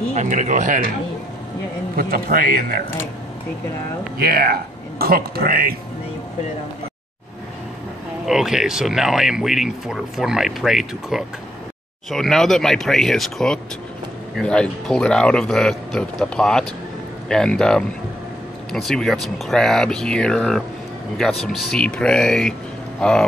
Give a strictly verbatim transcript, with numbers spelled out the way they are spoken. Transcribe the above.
I'm gonna go ahead and Yeah, and put the prey in there. Like, take it out. Yeah, cook prey. And then you put it on there. Okay, so now I am waiting for, for my prey to cook. So now that my prey has cooked, I pulled it out of the, the, the pot, and um, let's see, we got some crab here, we got some sea prey. Um,